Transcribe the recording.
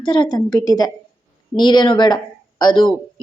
ಥರ ತಂದುಬಿಟ್ಟಿದೆ. ನೀರೇನು ಬೇಡ, ಅದು.